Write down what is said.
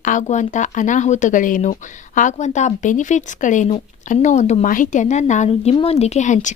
ಆಗುವಂಥ ಅನಾಹುತಗಳೇನು, ಆಗುವಂಥ ಬೆನಿಫಿಟ್ಸ್ಗಳೇನು ಅನ್ನೋ ಒಂದು ಮಾಹಿತಿಯನ್ನು ನಾನು ನಿಮ್ಮೊಂದಿಗೆ.